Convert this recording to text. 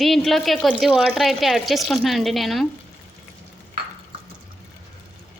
దీంట్లోకి కొద్ది వాటర్ అయితే యాడ్ చేసుకుంటున్నానండి నేను.